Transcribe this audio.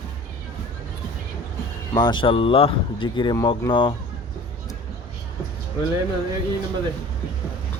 মাশাআল্লাহ, জিকিরে মগ্ন।